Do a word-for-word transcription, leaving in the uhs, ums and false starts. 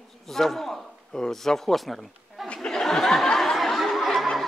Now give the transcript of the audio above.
Зав... Завхоз, наверное.